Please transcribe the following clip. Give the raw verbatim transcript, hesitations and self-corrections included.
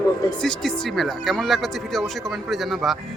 সৃষ্টিশ্রী মেলা। কেমন লাগলো ভিডিও অবশ্যই কমেন্ট করে জানাবা।